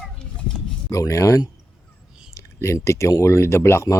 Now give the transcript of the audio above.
Go na yan. Lintik yung ulo ni The Black mga.